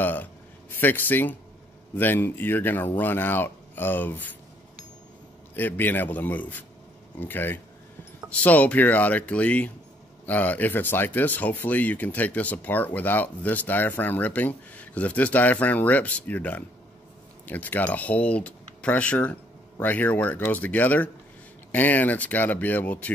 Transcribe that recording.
fixing, then you're going to run out of it being able to move. Okay. So periodically, if it's like this, hopefully you can take this apart without this diaphragm ripping, because if this diaphragm rips, you're done. It's got to hold pressure right here where it goes together, and it's got to be able to